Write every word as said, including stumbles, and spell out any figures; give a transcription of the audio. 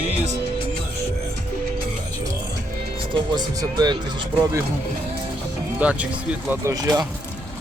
сто вісімдесят дев'ять тисяч пробігу, датчик світла, дождя.